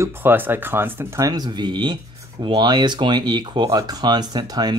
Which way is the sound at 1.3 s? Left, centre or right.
Right.